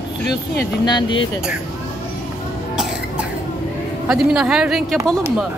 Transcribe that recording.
Sürüyorsun ya dinlen diye dedim. Hadi Mina her renk yapalım mı?